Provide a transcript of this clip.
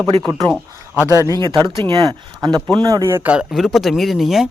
சட்டப்படி குற்றம். அதை நீங்கள் தடுத்தீங்க, அந்த பொண்ணுடைய விருப்பத்தை மீறி நீங்கள்.